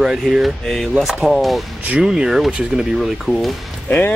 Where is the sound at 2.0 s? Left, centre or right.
Centre.